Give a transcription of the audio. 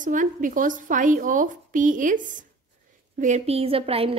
1, because phi of p is where p is a prime.